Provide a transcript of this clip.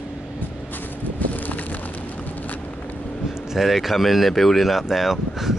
So they're coming, they're building up now.